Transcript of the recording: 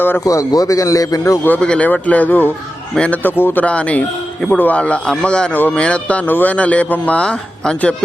వరకు గోపికను లేపిండ్రు, గోపిక లేవట్లేదు మేనత్త కూతురా అని. ఇప్పుడు వాళ్ళ అమ్మగారిని, ఓ మేనత్త నువ్వైనా లేపమ్మా అని చెప్పి.